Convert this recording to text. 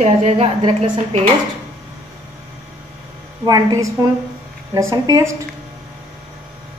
आ जाएगा अदरक लहसुन पेस्ट, 1 टीस्पून लहसुन पेस्ट।